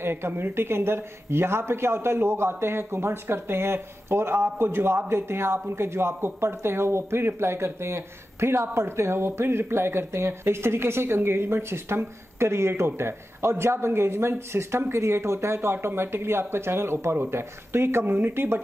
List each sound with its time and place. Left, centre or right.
0.0 s speech: right